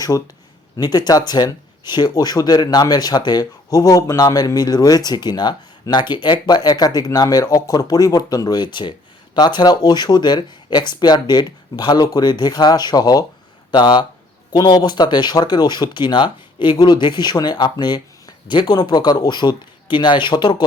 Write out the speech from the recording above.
ওষুধ নিতে চাচ্ছেন সে ওষুধের নামের সাথে হুবহু নামের মিল রয়েছে কিনা, নাকি এক বা একাধিক নামের অক্ষর পরিবর্তন রয়েছে। তাছাড়া ওষুধের এক্সপায়ার ডেট ভালো করে দেখা সহ তা কোনো অবস্থাতে সরকারি ওষুধ কিনা, এগুলো দেখে শুনে আপনি যে কোনো প্রকার ওষুধ কিনায় সতর্ক।